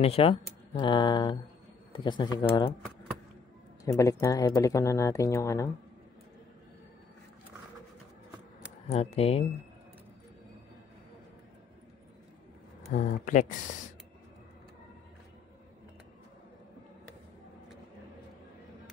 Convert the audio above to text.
Na siya. Tigas na siguro. So, ibalik ko na natin yung ano, ating flex.